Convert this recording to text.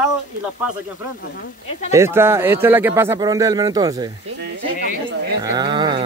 Y la pasa aquí enfrente. Esta es la que pasa por donde Elmer entonces. Sí. Ah.